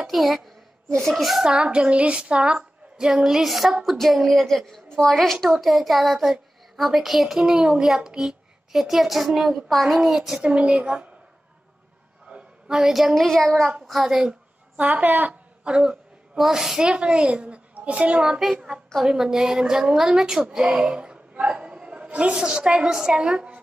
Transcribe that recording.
रहती हैं, जैसे कि सांप, जंगली सांप, जंगली सब कुछ जंगली रहते हैं, फॉरेस्ट होते हैं ज़्यादातर। वहाँ पे खेती नहीं होगी, आपकी खेती अच्छे से नहीं होगी, पानी नहीं अच्छे से मिलेगा, वहाँ पे जंगली जानवर आपको खा जाएंगे वहाँ पे, और वह सेफ नहीं है, इसीलिए वहाँ पे आप कभी मत जाइएगा, जंगल में छुप जाइएगा। Please subscribe this channel.